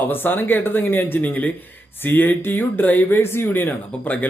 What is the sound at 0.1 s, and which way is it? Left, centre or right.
Speech, left.